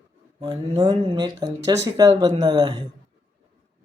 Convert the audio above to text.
म्हणून मी त्यांचा शिकार बनणार आहे.